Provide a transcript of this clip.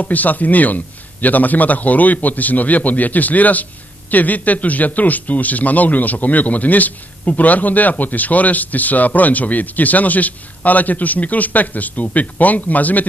Ευρώπης Αθηνείων για τα μαθήματα χορού υπό τη συνοδεία Ποντιακής Λύρας και δείτε τους γιατρούς του Σισμανόγλειου Νοσοκομείου Κομοτηνής που προέρχονται από τις χώρες της πρώην Σοβιετικής Ένωσης, αλλά και τους μικρούς παίκτες του πινκ πονγκ μαζί με την